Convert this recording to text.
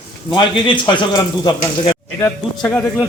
9 KG 600 গ্রাম দুধ আপনার থেকে। এটা দুধ ছেঁকা দেখলেন।